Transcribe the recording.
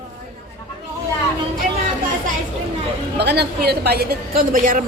Ay, mga sa ice cream na. Baka nagpila sa bayad. Ikaw nabayaran.